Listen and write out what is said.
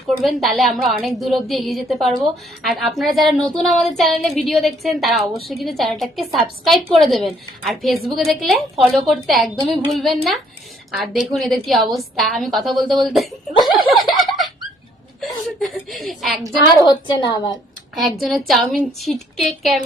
করবেন, তাহলে আমরা অনেক দূর অব্দি এগিয়ে যেতে পারবো। আর আপনারা যারা নতুন আমাদের চ্যানেলে ভিডিও দেখছেন, তারা অবশ্যই কিন্তু চ্যানেলটাকে সাবস্ক্রাইব করে দেবেন। আর ফেসবুকে দেখলে ফলো করতে একদমই ভুলবেন না। আর দেখুন এদের কি অবস্থা, আমি কথা বলতে বলতে একজন আর হচ্ছে না আমার। একজনের চাউমিন ছিটকে।